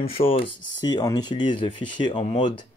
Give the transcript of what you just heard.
Même chose si on utilise le fichier en mode.